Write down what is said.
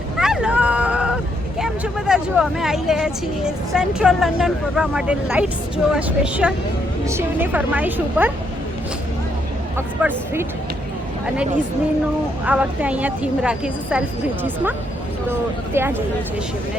Hello, કેમ છો બધા? જો, અમે આવી ગયા છીએ સેન્ટ્રલ લંડન ફરવા માટે, લાઇટ્સ જોવા સ્પેશિયલ શિવની ફરમાઈશ ઉપર. ઓક્સફર્ડ સ્ટ્રીટ અને ડિઝનીનું આ વખતે અહીંયા થીમ રાખી છે સેલ્ફ બ્રિજીસમાં, તો ત્યાં જઈએ છીએ શિવને.